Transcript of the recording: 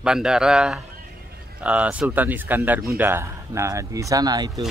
Bandara Sultan Iskandar Muda. Nah, di sana itu.